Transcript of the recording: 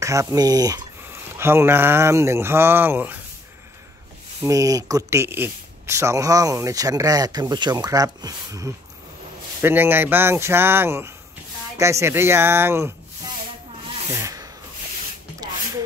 ครับมี ห้องน้ำหนึ่งห้อง มีกุฏิอีกสองห้องในชั้นแรกท่านผู้ชมครับ เป็นยังไงบ้างช่าง ใกล้เสร็จหรือยัง ใกล้แล้วค่ะ